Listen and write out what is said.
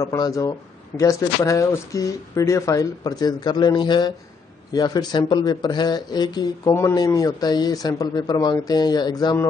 अपना जो guess paper है उसकी PDF file purchase कर लेनी है, या फिर सैंपल पेपर है, एक ही कॉमन नेम ही होता है, ये सैंपल पेपर मांगते हैं या एग्जाम।